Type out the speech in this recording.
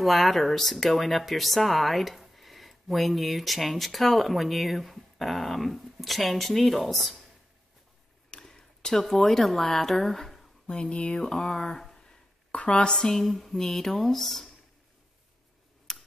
Ladders going up your side when you change color, when you change needles. To avoid a ladder when you are crossing needles,